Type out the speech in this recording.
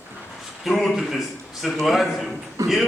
Втрутитись в ситуацію і.